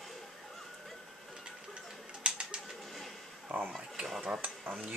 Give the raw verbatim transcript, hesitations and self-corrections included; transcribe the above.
Oh my god, lad. I'm